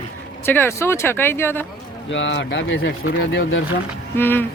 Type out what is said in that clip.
જીગર, શું છે કહી દો તો. જો આ ડાબી સાઈડ સૂર્યદેવ દર્શન.